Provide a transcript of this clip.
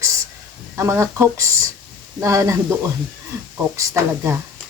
Ang mga cooks na nandoon. Cooks talaga.